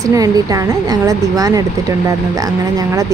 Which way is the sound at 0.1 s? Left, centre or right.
Centre.